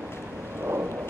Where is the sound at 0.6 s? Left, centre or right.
Right.